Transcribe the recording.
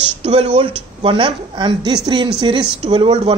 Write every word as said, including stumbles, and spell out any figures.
twelve volt one amp, and these three in series twelve volt one.